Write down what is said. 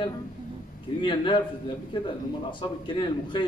Cranial nerve اللي قبل كده، اللي هم الأعصاب ال cranial المخيه.